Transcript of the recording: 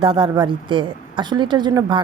দাদার বাড়িতে। আসলে এটার জন্য।